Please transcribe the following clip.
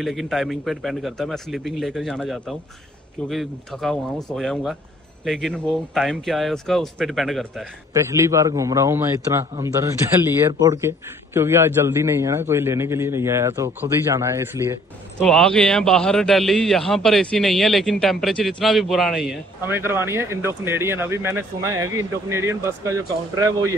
लेकिन टाइमिंग पे डिपेंड करता है। मैं स्लीपिंग लेकर जाना चाहता हूँ क्योंकि थका हुआ हूँ, सो जाऊँगा, लेकिन वो टाइम क्या है उसका, उस पर डिपेंड करता है। पहली बार घूम रहा हूँ मैं इतना अंदर दिल्ली एयरपोर्ट के, क्योंकि आज जल्दी नहीं है ना, कोई लेने के लिए नहीं आया तो खुद ही जाना है इसलिए। तो आ गए हैं बाहर दिल्ली। यहाँ पर एसी नहीं है लेकिन टेम्परेचर इतना भी बुरा नहीं है। हमें करवानी है इंडो कनेडियन। अभी मैंने सुना है कि इंडो कनेडियन बस का जो काउंटर है वो।